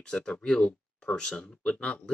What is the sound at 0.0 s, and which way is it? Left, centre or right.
Speech, centre.